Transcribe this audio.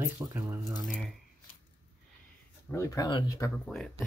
Nice looking ones on there. I'm really proud of this pepper plant.